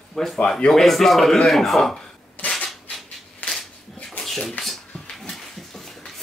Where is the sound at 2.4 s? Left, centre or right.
Left.